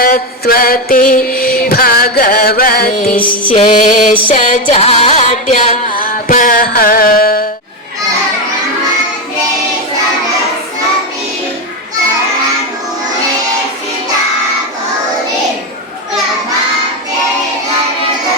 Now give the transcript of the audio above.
Saraswati Bhagavati ಶೇಷಜಾಡ್ಯಪಹ.